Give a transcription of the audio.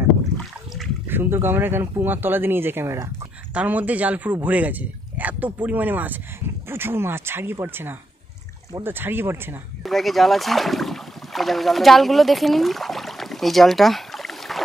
সুন্দর ক্যামেরা, কারণ পুমার তলাতে নিয়ে যায় ক্যামেরা, তার মধ্যে জাল পুরো ভরে গেছে। এত পরিমাণে মাছ, প্রচুর মাছ, ছাড়িয়ে পড়ছে না, বড্ড ছাড়িয়ে পড়ছে না। ব্যাগে জাল আছে, জালগুলো দেখে নিন। এই জালটা।